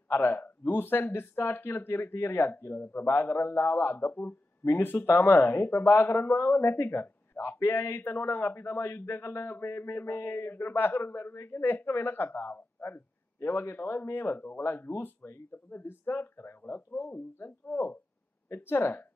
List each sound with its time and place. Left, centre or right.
0.1 s speech: left
3.1 s speech: left
5.1 s speech: left
10.5 s speech: left
14.9 s speech: left
18.5 s speech: left